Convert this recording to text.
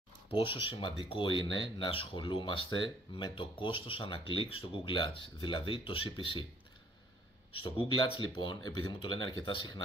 Πόσο σημαντικό είναι να ασχολούμαστε με το κόστος ανά κλικ στο Google Ads, δηλαδή το CPC. Στο Google Ads λοιπόν, επειδή μου το λένε αρκετά συχνά,